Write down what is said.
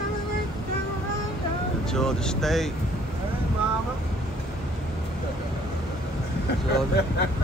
Georgia State. Hey, mama. Georgia.